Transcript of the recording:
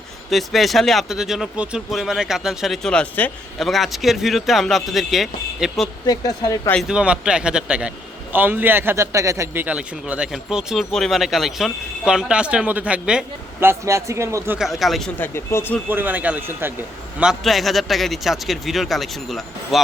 তো স্পেশালি আপনাদের জন্য প্রচুর পরিমাণে কাতান শাড়ি চলে আসছে এবং আজকের ভিডিওতে আমরা আপনাদেরকে এই প্রত্যেকটা শাড়ির প্রাইস দেবো মাত্র 1000 টাকায়। অনলি 1000 টাকায় থাকবে এই কালেকশনগুলো। দেখেন প্রচুর পরিমাণে কালেকশন, কন্ট্রাস্টের মধ্যে থাকবে, প্লাস ম্যাচিংয়ের মধ্যে কালেকশন থাকবে, প্রচুর পরিমাণে কালেকশন থাকবে। মাত্র 1000 টাকায় দিচ্ছে আজকের ভিডিওর কালেকশনগুলো।